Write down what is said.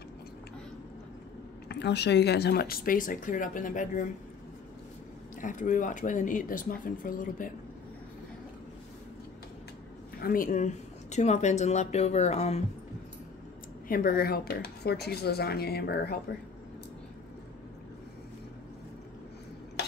I'll show you guys how much space I cleared up in the bedroom after we watch Waylon eat this muffin for a little bit. I'm eating 2 muffins and leftover hamburger helper, 4 cheese lasagna hamburger helper.